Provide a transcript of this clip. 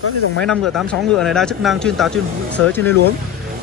Các cái dòng máy 5 ngựa 8 6 ngựa này đa chức năng, chuyên táo, chuyên sới, chuyên lên luống.